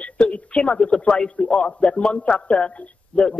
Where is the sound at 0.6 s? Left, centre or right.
Left.